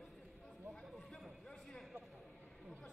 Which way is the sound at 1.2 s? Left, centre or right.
Centre.